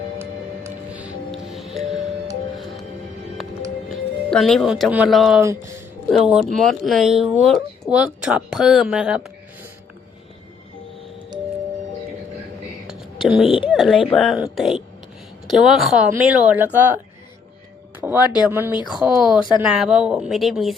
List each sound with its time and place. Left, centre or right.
0.6 s music: centre
3.8 s speech: centre
12.9 s whispering: centre
13.7 s speech: centre
18.0 s a sound: centre
18.9 s speech: centre
19.4 s speech: centre
19.6 s speech: centre